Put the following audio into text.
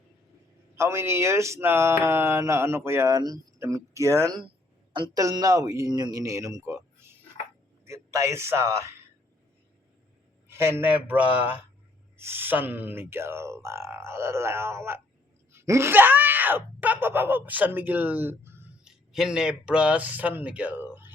How many years na ano ko yan, damit yan. Until now, yun yung iniinom ko. Dito tayo sa Ginebra San Miguel. San Miguel, Ginebra San Miguel.